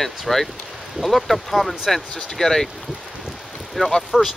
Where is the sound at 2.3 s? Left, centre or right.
Centre.